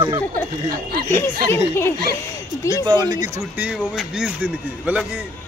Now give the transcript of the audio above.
20 दिन की। दीपावली की छुट्टी, वो भी 20 दिन की, मतलब कि।